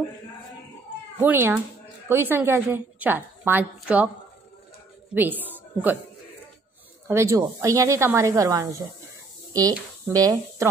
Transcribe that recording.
ગુણ્યા કઈ સંખ્યા છે? 4. 5 ચોક 20. ગુડ. હવે જુઓ, અહીંયાથી તમારે કરવાનું છે 1, 2, 3.